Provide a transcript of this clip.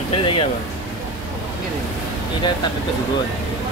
এটা দেখি আবার। এটা তার একটা ছোট হয়।